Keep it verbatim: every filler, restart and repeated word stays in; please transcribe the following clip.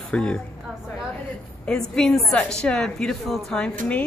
For you? It's been such a beautiful time for me.